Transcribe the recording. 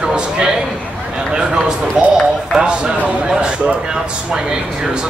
Goes King, and there goes the ball. Foul struck out swinging. Here's